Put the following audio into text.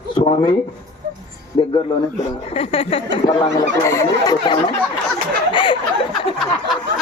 స్వామి దగ్గరలోనే ఇక్కడ పర్లాంగ లెక్కలో ఉంది దుకాణం.